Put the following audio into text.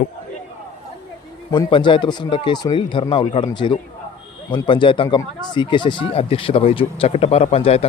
മുൻ panchayat president K Sunil ധർണ ഉദ്ഘാടനം ചെയ്തു. മുൻ പഞ്ചായത്ത് അംഗം സി കെ ശശി അധ്യക്ഷത വഹിച്ചു. ചക്കിട്ടപ്പാറ പഞ്ചായത്ത്.